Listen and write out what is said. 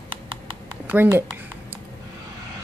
Bring it.